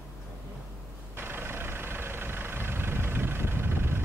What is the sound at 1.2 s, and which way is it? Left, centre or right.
Vehicle, right.